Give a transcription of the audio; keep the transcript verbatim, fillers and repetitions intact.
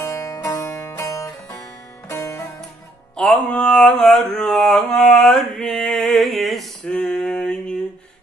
Ağlar ağlar ise.